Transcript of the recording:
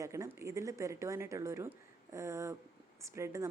ആക്കണം. ഇതിൽ പുരട്ടുവാനായിട്ടുള്ളൊരു സ്പ്രെഡ്.